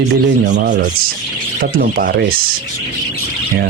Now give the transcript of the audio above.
Bibili nyo mga lods, tatlong pares. Yan.